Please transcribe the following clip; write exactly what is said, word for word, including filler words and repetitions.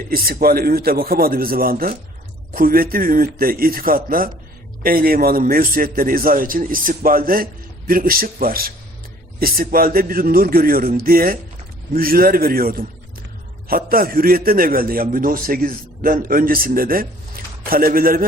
İstikbale ümitle bakamadığı bir zamanda kuvvetli bir ümitle, itikatla ehli imanın meyusiyetlerini izah için istikbalde bir ışık var, İstikbalde bir nur görüyorum diye müjdeler veriyordum. Hatta hürriyetten evvelde, yani bin dokuz yüz sekizden öncesinde de talebelerime